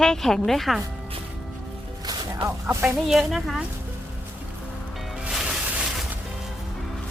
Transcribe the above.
ช่แข็งด้วยค่ะ เดี๋ยวเอาไปไม่เยอะนะคะ